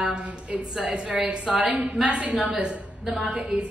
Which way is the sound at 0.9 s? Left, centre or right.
Centre.